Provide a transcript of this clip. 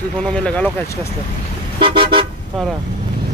Telefon nomerlarga aloqaga chiqasizlar. Qara.